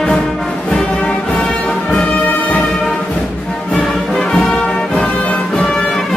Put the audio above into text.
(no speech)